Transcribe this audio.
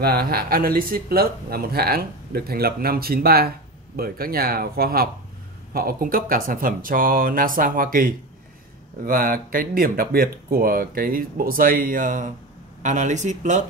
Và hãng Analysis Plus là một hãng được thành lập năm 93 bởi các nhà khoa học. Họ cung cấp cả sản phẩm cho NASA Hoa Kỳ. Và cái điểm đặc biệt của cái bộ dây Analysis Plus.